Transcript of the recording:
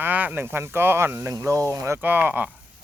1,000 ก้อน 1 โลงแล้วก็